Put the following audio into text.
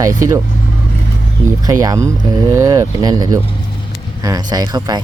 ส่สิลูก บีบขยำ เออ เป็นนั่นแหละลูก ใส่เข้าไป